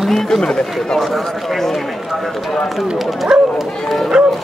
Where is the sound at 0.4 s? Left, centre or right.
Left.